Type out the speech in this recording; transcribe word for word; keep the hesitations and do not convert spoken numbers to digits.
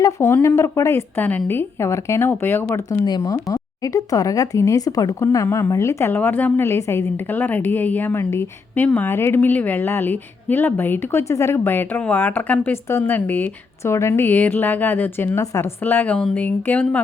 ఇలా phone number కూడా ఇస్తానండి, ఎవరికైనా ఉపయోగపడుతుందేమో. నైట్ త్వరగా తినేసి పడుకున్నామా, మళ్ళీ తెల్లవారుజామున లేచి ఐదింటికల్లా రెడీ అయ్యామండి. మేము మారేడుమిల్లి వెళ్ళాలి. ఇలా బయటకు వచ్చేసరికి బయట వాటర్ కనిపిస్తుందండి. చూడండి, ఏరులాగా అది చిన్న సరస్సులాగా ఉంది. ఇంకేముంది, మా.